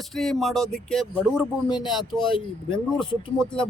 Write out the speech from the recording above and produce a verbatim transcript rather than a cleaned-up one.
Industry ಮಾಡೋದಕ್ಕೆ ಬಡವ್ರ ಭೂಮಿನೇ ಅಥವಾ ಈ ಬೆಂಗಳೂರು ಸುತ್ತಮುತ್ತಲ.